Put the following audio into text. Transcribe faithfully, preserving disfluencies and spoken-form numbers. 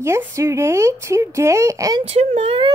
Yesterday, today, and tomorrow.